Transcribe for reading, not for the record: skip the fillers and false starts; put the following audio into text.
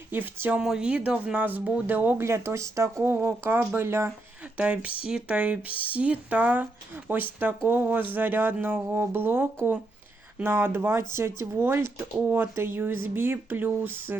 І в цьому відео в нас буде огляд ось такого кабеля Type-C Type-C та ось такого зарядного блоку на 20 вольт от USB плюс.